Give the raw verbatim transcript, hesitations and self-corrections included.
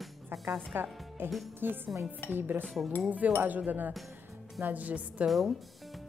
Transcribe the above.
Essa casca é riquíssima em fibra solúvel, ajuda na, na digestão.